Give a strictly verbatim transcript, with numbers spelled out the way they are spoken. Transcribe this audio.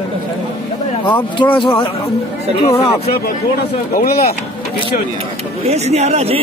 आप थोड़ा सा थोड़ा थोड़ा सा पीछे हो। नहीं आ रहा जी।